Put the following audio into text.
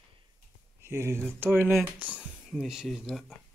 Here is the toilet. This is the